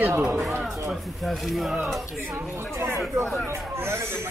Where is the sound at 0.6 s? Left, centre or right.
Centre.